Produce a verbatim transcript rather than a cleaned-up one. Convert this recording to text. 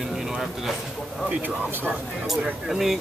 You know, after that. Get your arms hot out there. I mean,